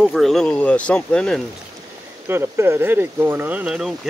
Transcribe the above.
Over a little something and got a bad headache going on. I don't